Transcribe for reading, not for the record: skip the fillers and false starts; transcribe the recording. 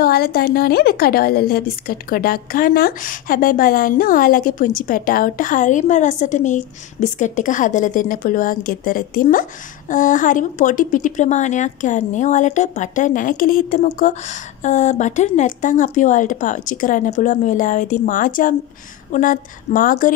ඔයාලා දන්නව නේද කඩවල් වල බිස්කට් ගොඩක් ගණන්. හැබැයි බලන්න ඔයාලගේ පුංචි පැටවුන්ට හරිම රසට මේ බිස්කට් එක හදලා දෙන්න පුළුවන් ගෙදරදිම. හරිම පොඩි පිටි ප්‍රමාණයක් යන්නේ. ඔයාලට බටර් නෑ කියලා හිතමුකෝ. බටර් නැත්තම් අපි ඔයාලට පාවිච්චි කරන්න පුළුවන් මේ වෙලාවේදී මාජා වුණත් මාගරින්.